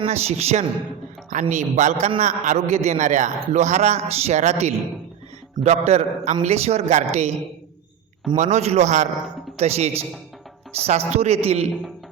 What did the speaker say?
शिक्षण आणि बालकांना आरोग्य देणाऱ्या लोहारा शहरातील डॉक्टर अमलेश्वर गारटे, मनोज लोहार तसेच सास्तूर येथील.